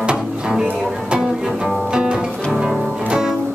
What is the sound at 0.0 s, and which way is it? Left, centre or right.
Music, centre.